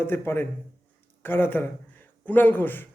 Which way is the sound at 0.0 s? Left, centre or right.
Left.